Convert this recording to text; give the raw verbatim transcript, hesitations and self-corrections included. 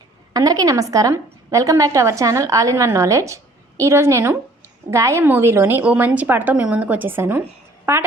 అందరికీ నమస్కారం. Welcome back to our channel All in One Knowledge. ఈరోజు నేను గాయం మూవీలోని ఓ మంచి పాటతో మీ ముందుకు వచ్చేసాను. పాట.